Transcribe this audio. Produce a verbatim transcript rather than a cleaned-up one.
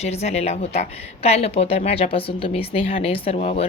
उशीर झालेला होता. काय लपवताय माझ्यापासून तुम्ही? स्नेहाने सर्वांवर.